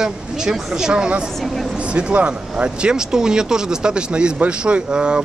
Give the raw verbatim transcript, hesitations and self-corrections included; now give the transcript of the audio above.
Чем хороша у нас Светлана? А тем, что у нее тоже достаточно есть большой э,